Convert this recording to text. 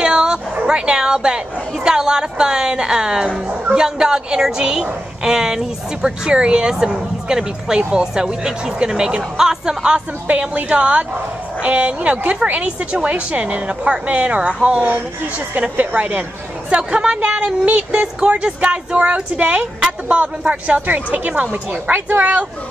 Right now, but he's got a lot of fun, young dog energy, and he's super curious, and he's going to be playful, so we think he's going to make an awesome, awesome family dog, and, you know, good for any situation in an apartment or a home. He's just going to fit right in. So come on down and meet this gorgeous guy, Zorro, today at the Baldwin Park Shelter and take him home with you. Right, Zorro?